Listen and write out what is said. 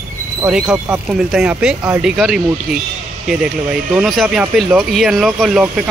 और एक आपको मिलता है यहाँ पे RD का रिमोट की। ये देख लो भाई, दोनों से आप यहाँ पे लॉक, ये अनलॉक और लॉक पे।